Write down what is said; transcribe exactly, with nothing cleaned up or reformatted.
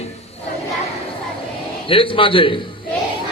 हेच माझे.